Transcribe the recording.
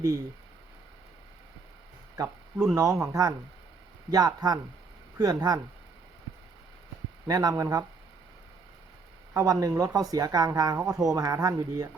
ดี กับรุ่นน้องของท่าน ญาติท่าน เพื่อนท่าน แนะนำกันครับ ถ้าวันหนึ่งรถเขาเสียกลางทางเขาก็โทรมาหาท่านอยู่ดีอะ